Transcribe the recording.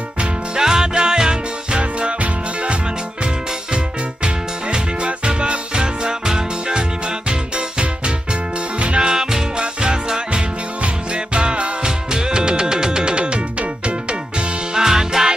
Dada yangu sasa unatamani kurudi, eti kwa sababu sasa maisha ni magumu, unaamua sasa eti uuze baa.